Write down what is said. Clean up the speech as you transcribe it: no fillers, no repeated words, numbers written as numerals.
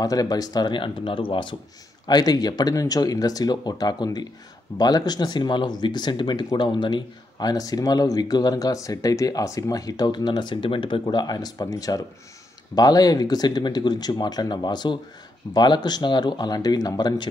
నిర్మాతలే భరిస్తారని అంటున్నారు వాసు. అయితే ఎప్పటి నుంచో ఇండస్ట్రీలో ఓ టాక్ ఉంది. బాలకృష్ణ సినిమాలో విగ్ సెంటిమెంట్ కూడా ఉందని, ఆయన సినిమాలో విగ్ కనుక సెట్ అయితే ఆ సినిమా హిట్ అవుతుందన్న సెంటిమెంట్పై కూడా ఆయన స్పందించారు. బాలయ్య విగ్ సెంటిమెంట్ గురించి మాట్లాడిన వాసు, బాలకృష్ణ గారు అలాంటివి నమ్మరని.